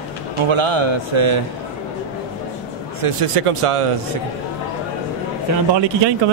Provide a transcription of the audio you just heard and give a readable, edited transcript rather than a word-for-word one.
Bon voilà, c'est comme ça. C'est un Borlée qui gagne quand même.